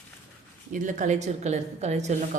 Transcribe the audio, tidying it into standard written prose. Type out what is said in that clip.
இதில் கலைச்சொற்கள் இருக்குது. கலைச்சொல்லாம்.